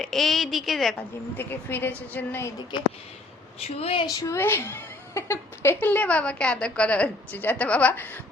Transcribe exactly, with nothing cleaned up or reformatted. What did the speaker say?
এই দিকে দেখো, জিম থেকে ফিরেছে জন্য এইদিকে শুয়ে শুয়ে ফেলে বাবাকে আদর করা হচ্ছে, যাতে বাবা।